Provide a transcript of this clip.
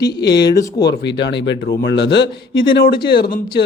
7 square ഫീറ്റാണ് ഈ bedroom ഉള്ളത്. ഇതിനോട് ചേർന്നും.